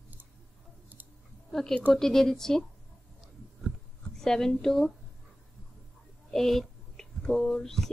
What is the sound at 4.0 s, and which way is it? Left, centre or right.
Speech, centre.